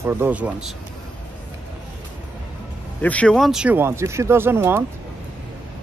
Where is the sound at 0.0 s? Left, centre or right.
Centre.